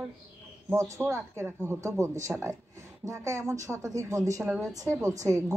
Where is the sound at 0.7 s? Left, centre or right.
Right.